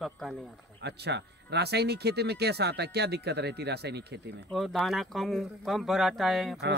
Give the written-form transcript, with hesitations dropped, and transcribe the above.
पक्का नहीं आता। अच्छा, रासायनिक खेती में कैसा आता है, क्या दिक्कत रहती है रासायनिक खेती में? और दाना कम कम भराता है।